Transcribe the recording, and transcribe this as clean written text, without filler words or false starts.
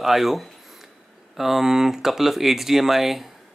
IO, couple of HDMI.